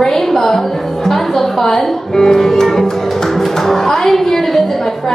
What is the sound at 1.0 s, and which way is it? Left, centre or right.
Speech, centre.